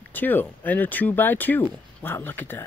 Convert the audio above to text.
2 and a 2x2. Wow, look at that.